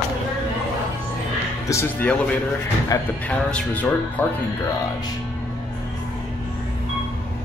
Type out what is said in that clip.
This is the elevator at the Paris Resort parking garage.